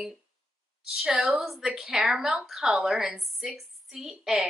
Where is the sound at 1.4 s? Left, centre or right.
Centre.